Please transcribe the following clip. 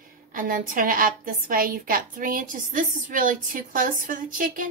And then turn it up this way. You've got 3 inches. This is really too close for the chicken.